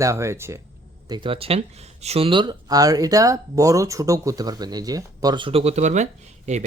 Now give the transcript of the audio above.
দেওয়া হয়েছে, দেখতে পাচ্ছেন সুন্দর। আর এটা বড় ছোট করতে পারবেন, এই যে বড় ছোট করতে পারবেন এই।